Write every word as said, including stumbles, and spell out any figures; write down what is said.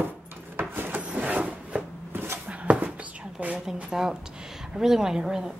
I don't know, I'm just trying to figure things out. I really wanna get rid of